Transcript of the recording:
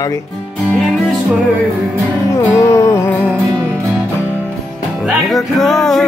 In this world, like a country.